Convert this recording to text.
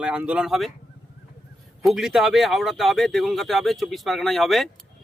আন্দোলন হবে, হুগলিতে হবে, হাওড়াতে হবে, দেগঙ্গাতে হবে, 24 পরগনায় হবে।